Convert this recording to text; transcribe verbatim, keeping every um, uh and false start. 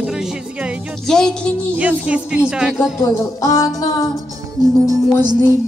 Друзья, идет Я и для нее сюрприз приготовил, а она... Ну, можно и.